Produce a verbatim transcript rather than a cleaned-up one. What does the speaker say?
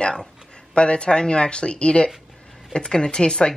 No. By the time you actually eat it, it's gonna taste like